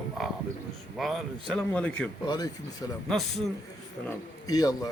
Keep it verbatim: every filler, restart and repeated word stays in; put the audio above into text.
Abimiz var. Selamünaleyküm. Aleykümselam. Nasılsın Hüseyin abi? İyi Allah.